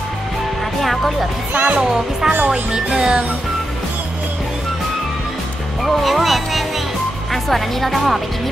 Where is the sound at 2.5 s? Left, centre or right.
Centre.